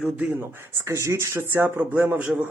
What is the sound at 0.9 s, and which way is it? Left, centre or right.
Speech, right.